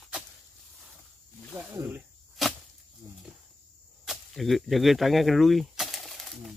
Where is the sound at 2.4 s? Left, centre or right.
Centre.